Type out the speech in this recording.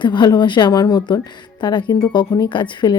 ভালোবাসে আমার মতন, তারা কিন্তু কখনোই কাজ ফেলে।